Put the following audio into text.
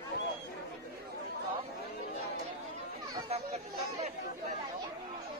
A tam.